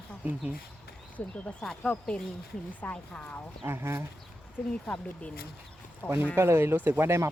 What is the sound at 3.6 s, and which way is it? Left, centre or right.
Speech, right.